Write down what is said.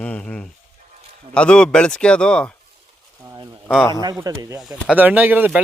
ಹ್ಞೂ ಹ್ಞೂ ಅದು ಬೆಳಸ್ಕೆ ಅದು. ಹಣ್ಣಾಗ್ಬಿಟ್ಟದೆ ಇದು ಯಾಕಂದ್ರೆ. ಅದು ಹಣ್ಣಾಗಿರೋದು.